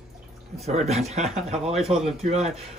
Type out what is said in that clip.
Sorry about that. I'm always holding them too high.